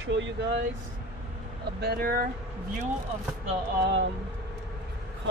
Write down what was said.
Show you guys a better view of the.